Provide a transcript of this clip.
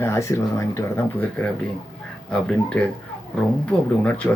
ஆசீர்வாதம் வாங்கிட்டு வரதான் போயிருக்கிற அப்படின்ட்டு ரொம்ப அப்படி உணர்ச்சி.